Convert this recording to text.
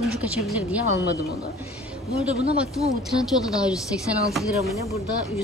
Kaçabilir diye almadım onu. Bu arada buna baktım ama bu Trendyol'da daha ucuz. 86 lira mı ne? Burada.